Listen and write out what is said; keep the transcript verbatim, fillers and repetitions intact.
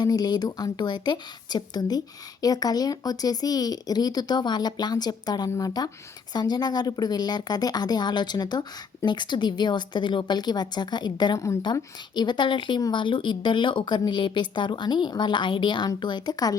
లేదు అంటూ అయితే చెప్తుంది. ఇక కళ్యాణ్ వచ్చేసి రీతుతో వాళ్ళ ప్లాన్ చెప్తాడనమాట. సంజన గారు ఇప్పుడు వెళ్ళారు కదే, అదే ఆలోచనతో నెక్స్ట్ దివ్య వస్తుంది, లోపలికి వచ్చాక ఇద్దరం ఉంటాం, యువతల టీం వాళ్ళు ఇద్దరిలో ఒకరిని లేపేస్తారు అని వాళ్ళ ఐడియా అంటూ అయితే కళ్యాణ్.